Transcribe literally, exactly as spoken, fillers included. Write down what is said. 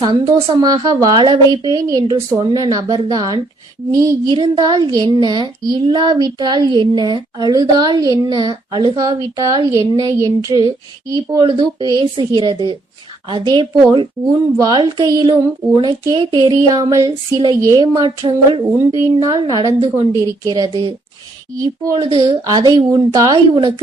சந்தோஷமாக வாழ வைப்பேன் என்று சொன்ன நபர்தான் நீ இருந்தால் என்ன, இல்லாவிட்டால் என்ன, அழுதால் என்ன, அழுகாவிட்டால் என்ன என்று இப்பொழுது பேசுகிறது. அதேபோல் உன் வாழ்க்கையிலும் உனக்கே தெரியாமல் சில ஏமாற்றங்கள் உன் பின்னால் நடந்து கொண்டிருக்கிறது. இப்பொழுது அதை உன் தாய் உனக்கு.